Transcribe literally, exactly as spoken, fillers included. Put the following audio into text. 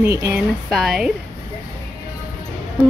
The inside.